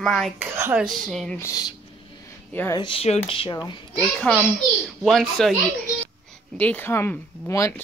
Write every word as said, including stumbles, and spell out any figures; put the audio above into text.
My cousins. Yeah, it's Jojo. They come once a year. They come once.